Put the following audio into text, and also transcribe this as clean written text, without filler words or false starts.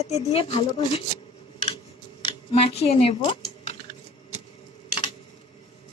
দিয়ে ভালোভাবে মাখিয়ে নেব।